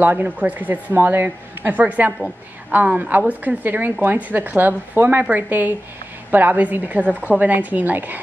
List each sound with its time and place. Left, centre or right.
0.0 s speech: right